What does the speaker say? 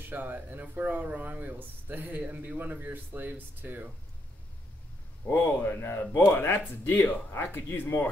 Shot, and if we're all wrong, we will stay and be one of your slaves too. Oh, and boy, that's a deal. I could use more.